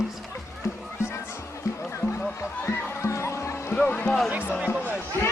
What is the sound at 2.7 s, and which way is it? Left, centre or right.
Music, left.